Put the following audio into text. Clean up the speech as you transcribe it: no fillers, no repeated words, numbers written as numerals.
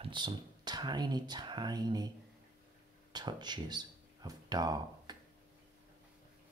And some tiny, tiny touches of dark.